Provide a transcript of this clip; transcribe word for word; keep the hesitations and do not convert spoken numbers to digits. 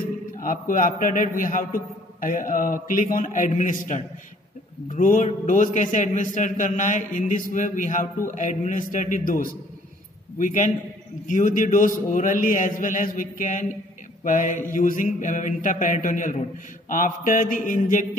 आपको after that we have to click on administer. Dose कैसे administer करना है, in this way we have to administer the dose. We can give the dose orally as well as we can by using intraperitoneal route. After the injecting.